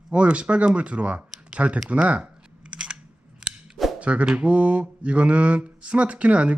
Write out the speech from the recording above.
역시 빨간불 들어와. 잘 됐구나. 자, 그리고 이거는 스마트 키는 아니고.